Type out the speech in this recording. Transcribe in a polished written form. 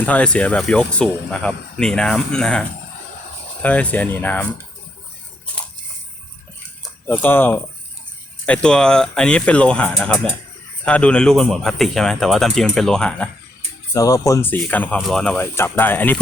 ท่อไอเสียแบบยกสูงนะครับ หนีน้ำนะฮะ ท่อไอเสียหนีน้ำ แล้วก็ ไอตัวอันนี้เป็นโลหะนะครับ เนี่ย ถ้าดูในรูปมันเหมือนพลาสติกใช่ไหมแต่ว่าตามจริงมันเป็นโลหะนะ แล้วก็พ่นสีกันความร้อนเอาไว้จับได้ อันนี้